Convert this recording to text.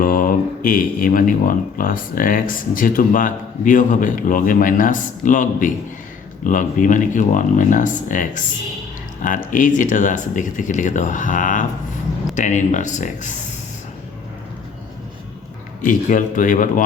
Log এ, এ মানে one plus x, যেহেতু ভাগ বিয়োগ হবে, log a minus log b, log b মানে কি one minus x. আর এই যেটা যা আছে দেখে দেখে লিখে দাও, half tan inverse x equal to এবার।